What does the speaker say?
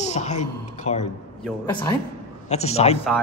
Side card. Yo. A side? That's a side.